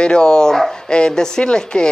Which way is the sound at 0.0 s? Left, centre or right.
Centre.